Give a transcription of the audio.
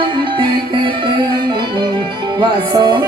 มเตือนว่าโส